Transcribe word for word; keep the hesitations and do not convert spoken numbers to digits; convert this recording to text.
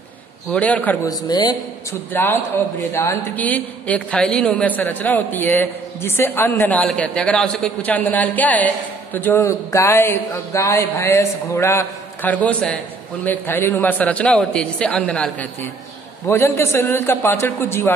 घोड़े और खरगोश में क्षुद्रांत और बृहदांत्र की एक थैली नुमा संरचना होती है जिसे अंधनाल कहते हैं। अगर आपसे कोई पूछा अंधनाल क्या है, तो जो गाय गाय भैंस घोड़ा खरगोश है उनमें एक थैली नुमा संरचना होती है जिसे अंधनाल कहते हैं। भोजन के सेलुलोज का पाचन कुछ जीवाणु।